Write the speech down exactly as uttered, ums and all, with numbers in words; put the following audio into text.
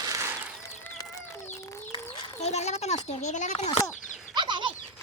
এই বেলা মতো নষ্ট, এই বেলা মতো নষ্ট।